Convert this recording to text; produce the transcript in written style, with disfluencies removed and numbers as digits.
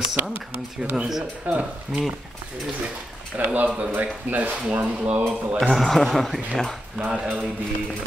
Sun coming through those. Huh. Neat. Crazy. And I love the like nice warm glow of the lights. Yeah. Not LED.